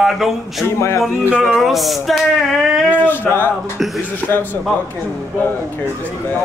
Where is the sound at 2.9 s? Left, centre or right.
Left.